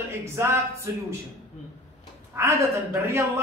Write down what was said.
Exact solution. عادة بال real.